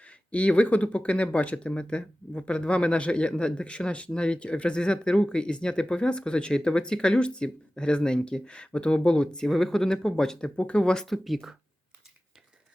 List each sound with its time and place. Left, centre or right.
0.0 s speech: left
9.5 s speech: centre
10.6 s speech: left
11.0 s speech: centre